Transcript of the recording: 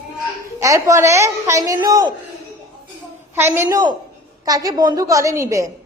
এরপরে হাইমেনু, হাইমেনু কাকে বন্ধু করে নিবে?